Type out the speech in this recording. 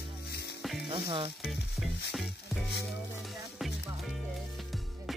Uh-huh. And then build nesting boxes. And